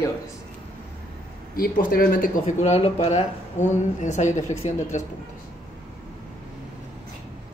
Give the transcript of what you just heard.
Y posteriormente configurarlo para un ensayo de flexión de 3 puntos.